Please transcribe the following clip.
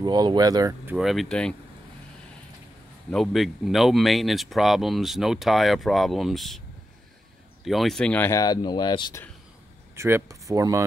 Through all the weather, through everything. No maintenance problems, no tire problems. The only thing I had in the last trip, 4 months.